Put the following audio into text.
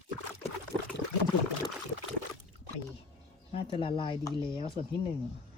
น่าจะละลายดีแล้วส่วนที่หนึ่ง